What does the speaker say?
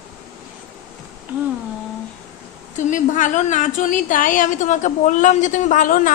তুমি ভালো নাচোনি, তাই আমি তোমাকে বললাম যে তুমি ভালো।